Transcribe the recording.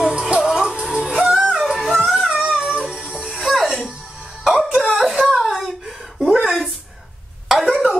Hey, okay, hey, wait. I don't know.